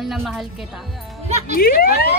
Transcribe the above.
Na mahal kita.